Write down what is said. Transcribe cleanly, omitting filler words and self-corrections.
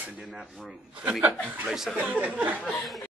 Happened in that room. Let me erase that.